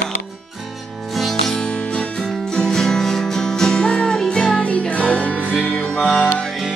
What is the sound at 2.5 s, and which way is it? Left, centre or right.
Music, centre.